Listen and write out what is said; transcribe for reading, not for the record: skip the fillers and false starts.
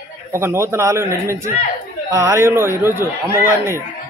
ఒక నూతన ఆలయం నిర్మించి ఆ ఆలయంలో ఈరోజు అమ్మవారిని